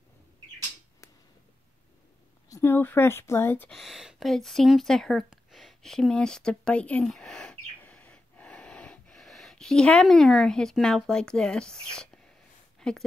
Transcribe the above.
There's no fresh blood, but it seems that she managed to bite in. She had him in his mouth like this. Like